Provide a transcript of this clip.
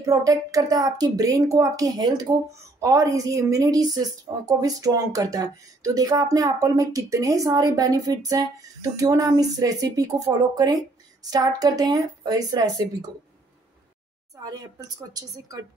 Protect करता है आपकी ब्रेन को, आपकी हेल्थ को और इस इम्यूनिटी सिस्टम को भी स्ट्रॉन्ग करता है। तो देखा आपने एप्पल में कितने सारे बेनिफिट्स हैं, तो क्यों ना हम इस रेसिपी को फॉलो करें। स्टार्ट करते हैं इस रेसिपी को। सारे एप्पल्स को अच्छे से कट।